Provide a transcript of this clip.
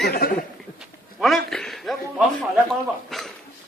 Bana. Ya Bağırma, la bağırma.